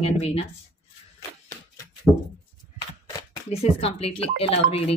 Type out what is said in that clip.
And Venus. This is completely a love reading.